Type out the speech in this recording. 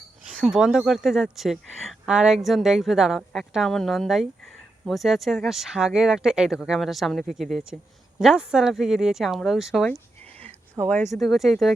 বন্ধ করতে যাচ্ছে, আর একজন দেখবে দাঁড়াও, একটা আমার নন্দাই বসে আছে, একটা শাকের একটা, এই দেখো ক্যামেরার সামনে ফিকে দিয়েছে, যা সালা ফিকে দিয়েছে। আমরাও সবাই সবাই শুধু করছে এই তোরা।